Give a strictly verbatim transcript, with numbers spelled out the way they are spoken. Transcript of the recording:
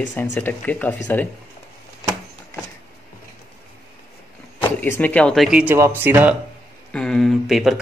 Science tech के काफ़ी सारे। तो इसमें क्या होता है कि जब आप सीधा पेपर।